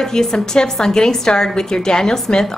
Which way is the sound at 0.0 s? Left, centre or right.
Centre.